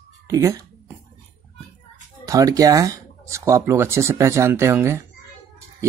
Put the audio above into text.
ठीक है। थर्ड क्या है, इसको आप लोग अच्छे से पहचानते होंगे।